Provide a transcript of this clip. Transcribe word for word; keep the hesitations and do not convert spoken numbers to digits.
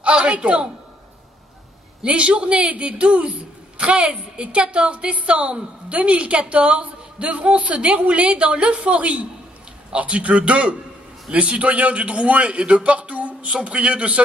Arrêtons. Les journées des douze, treize et quatorze décembre deux mille quatorze devront se dérouler dans l'euphorie. Article deux. Les citoyens du Drouet et de partout sont priés de